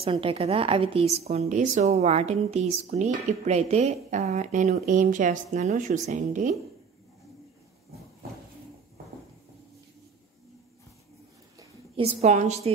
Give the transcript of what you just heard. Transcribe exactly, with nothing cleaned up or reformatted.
ఉంటాయి కదా, అవి తీసుకోండి. సో వాటిని తీసుకుని ఇప్పుడైతే నేను ఏం చేస్తున్నానో చూసేయండి. ఈ స్పాంజ్.